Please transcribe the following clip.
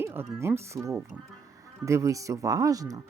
Одним словом. Дивись уважно.